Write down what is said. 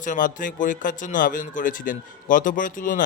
মাধ্যমিক পরীক্ষার জন্য আবেদন করেছিলেন। গতবারের তুলনায়।